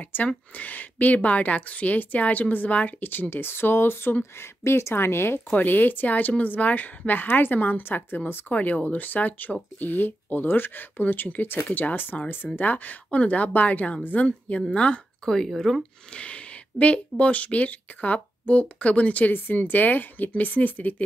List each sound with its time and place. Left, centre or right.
0.0 s a woman's voice: left
5.5 s a woman's voice: left
15.2 s speech: centre
16.1 s speech: left
19.3 s a woman's voice: left